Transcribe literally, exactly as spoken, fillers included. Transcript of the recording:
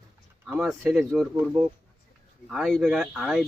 আমার ছেলে জোরপূর্বক আড়াই বিঘা আড়াই।